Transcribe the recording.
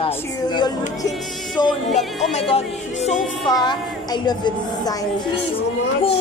You. You're looking so lovely. Oh my God, so far I love your design. Please, who